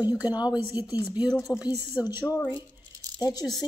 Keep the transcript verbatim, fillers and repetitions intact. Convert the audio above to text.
You can always get these beautiful pieces of jewelry that you see.